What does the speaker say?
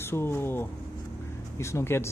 Isso não quer dizer.